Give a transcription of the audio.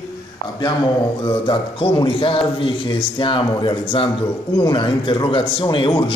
Abbiamo da comunicarvi che stiamo realizzando una interrogazione urgente.